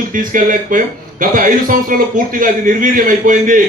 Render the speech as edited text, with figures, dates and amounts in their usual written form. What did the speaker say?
తీసుకెళ్ళలేకపోయాం. గత 5 సంవత్సరాల్లో పూర్తిగా అది నిర్వీర్యం అయిపోయింది.